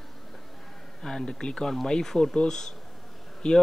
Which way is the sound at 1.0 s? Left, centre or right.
Centre.